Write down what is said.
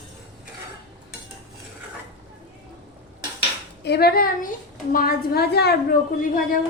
এবারে আমি মাছ ভাজা আর ব্রোকলি ভাজা।